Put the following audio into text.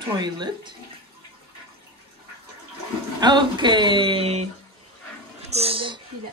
Toilet. Okay.